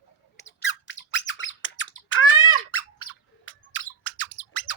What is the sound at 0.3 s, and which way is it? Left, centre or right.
Squawk, left.